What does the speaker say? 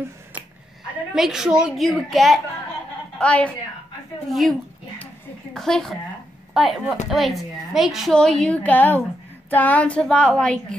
Make sure you get, like, you click, like, wait, make sure you go down to that, like,